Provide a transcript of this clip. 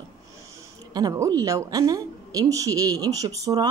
أنا بقول لو أنا امشي إيه؟ امشي بسرعة.